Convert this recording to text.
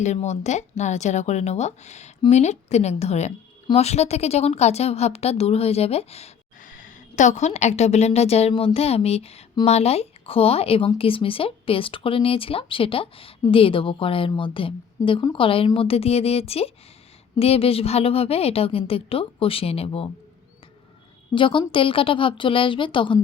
তেলের মধ্যে নাড়াচাড়া করে নেব মিনিট 3 ধরে। মশলা থেকে যখন কাঁচা ভাবটা দূর হয়ে যাবে তখন একটা ব্লেন্ডার জারের মধ্যে আমি মালাই, খোয়া এবং কিশমিশের পেস্ট করে নিয়েছিলাম, সেটা দিয়ে দেবো কড়াইয়ের মধ্যে। দেখুন, কড়াইয়ের মধ্যে দিয়ে দিয়েছি। দিয়ে বেশ ভালোভাবে এটাও কিন্তু একটু কষিয়ে নেব। যখন তেল কাটা ভাব চলে আসবে তখন।